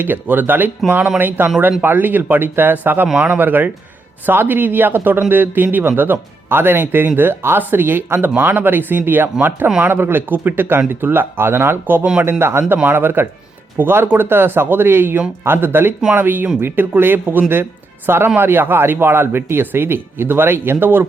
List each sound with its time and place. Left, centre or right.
0.0 s speech: right